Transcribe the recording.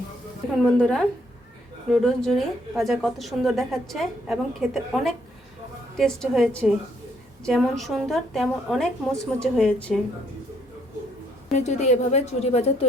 এখন বন্ধুরা, নুডলস ঝুরি ভাজা কত সুন্দর দেখাচ্ছে এবং খেতে অনেক টেস্ট হয়েছে। যেমন সুন্দর তেমন অনেক মুচমুচে হয়েছে। আপনি যদি এভাবে ঝুরি ভাজা।